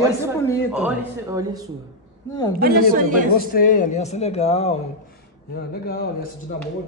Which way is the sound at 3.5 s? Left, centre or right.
Left.